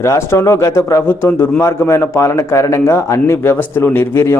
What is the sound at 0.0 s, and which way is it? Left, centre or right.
Speech, left.